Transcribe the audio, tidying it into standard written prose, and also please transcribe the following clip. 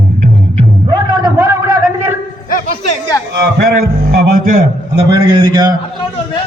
ரோட்ல வந்து போற கூட கண்ணு தெரியல. பேரை பார்த்து அந்த பையனுக்கு எழுதிக்க.